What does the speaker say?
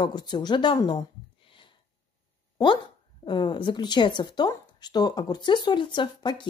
Огурцы уже давно. Он заключается в том, что огурцы солятся в пакете.